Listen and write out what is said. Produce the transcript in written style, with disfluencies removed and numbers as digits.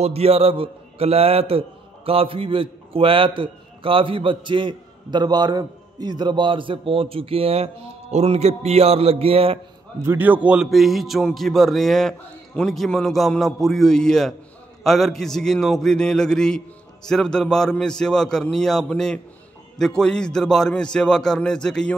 Saudi अरब, कलैत, काफ़ी Kuwait, काफ़ी बच्चे दरबार में इस दरबार से पहुंच चुके हैं और उनके पीआर लगे हैं। वीडियो कॉल पे ही चौंकी भर रहे हैं, उनकी मनोकामना पूरी हुई है। अगर किसी की नौकरी नहीं लग रही, सिर्फ दरबार में सेवा करनी है आपने। देखो, इस दरबार में सेवा करने से कईयों।